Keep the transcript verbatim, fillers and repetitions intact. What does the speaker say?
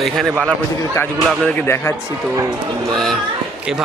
এখানে বালা প্রজেক্টের কাজগুলো আপনাদেরকে দেখাচ্ছি। তো এভাবে।